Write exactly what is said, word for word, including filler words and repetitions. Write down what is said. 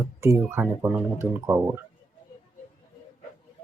সত্যিই ওখানে কোনো নতুন কবর।